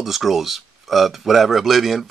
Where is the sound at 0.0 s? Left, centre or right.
Centre.